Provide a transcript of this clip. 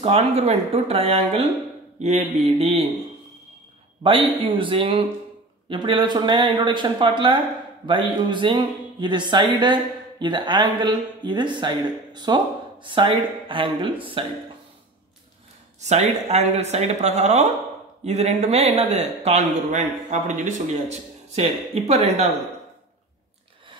Congruent to triangle ABD by using, எப்படி எழுத சொன்னேன் இன்ட்ரோடக்ஷன் பார்ட்ல? பை யூசிங் இது சைடு, இது ஆங்கிள், இது side. So side angle side, side angle side பிரகாரம் இது ரெண்டுமே என்னது? கான்குருவென்ட் அப்படின்னு சொல்லியாச்சு. சரி, இப்போ ரெண்டாவது.